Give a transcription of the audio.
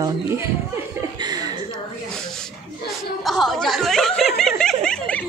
आऊँगी।